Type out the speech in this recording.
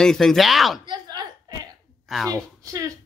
Anything down! Yes, I am. Ow.